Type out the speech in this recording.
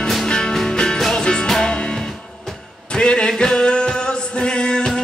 Because there's more pretty girls than.